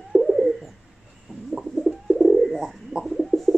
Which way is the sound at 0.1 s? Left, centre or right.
Centre.